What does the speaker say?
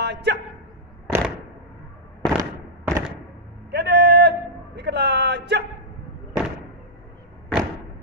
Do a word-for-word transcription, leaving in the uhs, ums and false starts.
Lancar. Kadet, ikat lancar.